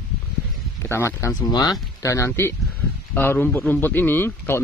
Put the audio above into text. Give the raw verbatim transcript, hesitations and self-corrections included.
Kita matikan semua, dan nanti rumput-rumput ini kalau